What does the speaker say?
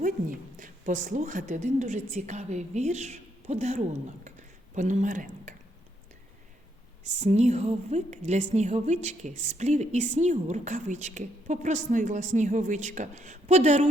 Сьогодні послухати один дуже цікавий вірш "Подарунок" Пономаренка. Сніговик для сніговички сплів із снігу рукавички. Попросила сніговичка: "Подаруй.